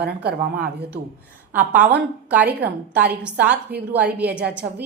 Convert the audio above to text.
કરવામાં આવ્યું હતું. આ પાવન કાર્યક્રમ તારીખ 7 ફેબ્રુઆરી 2026.